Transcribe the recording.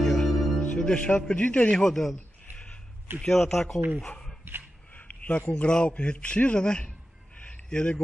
Se eu deixar, fica o dia inteirinho rodando. Porque ela tá já com o grau que a gente precisa, né? E ela é